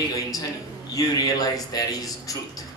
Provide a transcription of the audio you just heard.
गइन्छ नि, you realize that is truth.